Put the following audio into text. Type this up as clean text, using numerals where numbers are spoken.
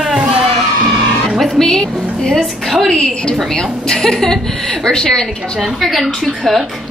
And with me is Cody. Different meal. We're sharing the kitchen. We're going to cook.